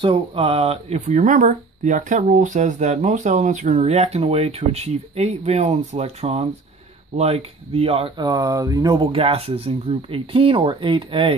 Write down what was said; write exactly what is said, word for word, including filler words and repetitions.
So uh, if we remember, the octet rule says that most elements are going to react in a way to achieve eight valence electrons, like the, uh, uh, the noble gases in group eighteen or eight A.